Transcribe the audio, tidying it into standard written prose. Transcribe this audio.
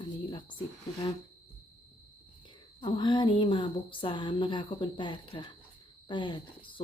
อันนี้หลัก10นะคะ เอา5นี้มาบวก3นะคะ ก็เป็น8ค่ะ8